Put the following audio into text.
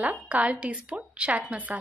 1/4 teaspoon chat masala.